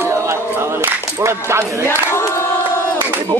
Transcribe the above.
好啦，唔奸人。